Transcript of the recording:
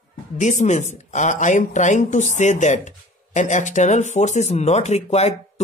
This means I am trying to say that an external force is not required.